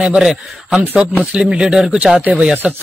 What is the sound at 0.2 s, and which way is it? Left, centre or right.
Speech, centre.